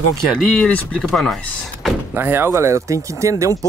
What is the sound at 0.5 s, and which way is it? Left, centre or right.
Speech, centre.